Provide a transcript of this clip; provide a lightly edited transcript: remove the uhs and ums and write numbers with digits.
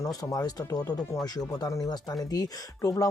સમાવેશ થતો હતો. તો કુંવાસીઓ પોતાના નિવાસસ્થાનેથી ટોપલા.